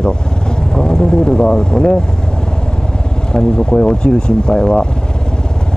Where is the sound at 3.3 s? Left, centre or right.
Centre.